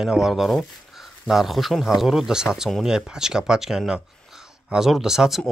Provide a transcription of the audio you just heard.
Ина, бародаро, нархошон 1200 сомонӣ, пачка пачка, ина 1200 сом.